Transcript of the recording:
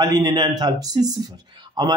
Ali'nin entalpisi 0. Ama